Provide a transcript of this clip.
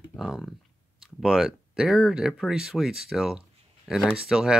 But they're pretty sweet still, and I still have.